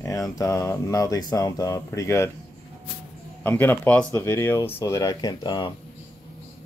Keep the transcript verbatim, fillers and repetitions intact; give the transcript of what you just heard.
And uh, now they sound uh, pretty good. I'm gonna pause the video so that I can um,